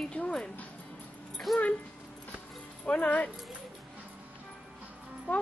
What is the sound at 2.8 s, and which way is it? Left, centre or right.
Speech, left.